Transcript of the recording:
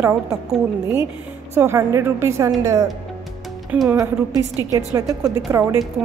Crowd తక్కువ ఉంది. So 100 rupees and rupees టికెట్స్లో అయితే కొద్ది క్రౌడ్ ఎక్కువ.